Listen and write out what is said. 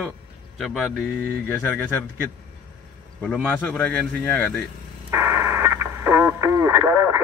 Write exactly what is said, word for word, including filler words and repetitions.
Coba digeser-geser dikit. Belum masuk frekuensinya ganti. Oke, sekarang.